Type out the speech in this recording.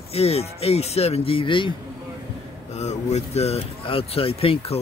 Is A7DV with outside paint